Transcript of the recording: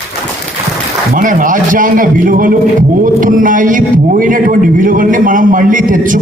మన రాజ్యాంగ విలువలు పోతున్నాయి. పోయినటువంటి విలువల్ని మనం మళ్ళీ.